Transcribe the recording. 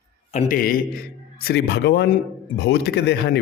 అంటే శ్రీ భగవాన్ భౌతిక దేహాన్ని.